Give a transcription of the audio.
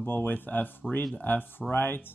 With fread, fwrite.